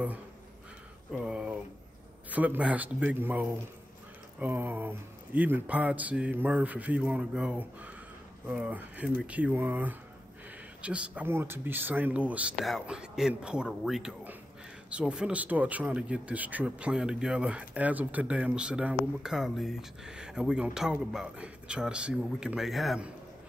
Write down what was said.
Flip Master Big Mo, even Potsy, Murph if he want to go, him and Kiwan. Just, I want it to be St. Louis Stout in Puerto Rico. So I'm finna start trying to get this trip planned together. As of today, I'm gonna sit down with my colleagues and we're gonna talk about it and try to see what we can make happen.